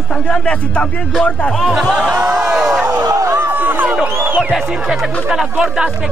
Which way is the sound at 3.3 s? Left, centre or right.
Right.